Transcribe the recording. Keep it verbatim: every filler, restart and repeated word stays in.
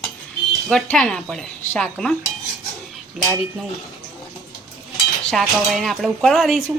ગઠ્ઠા ના પડે શાકમાં. એટલે આ રીતનું શાક હવે એને આપણે ઉકળવા દઈશું.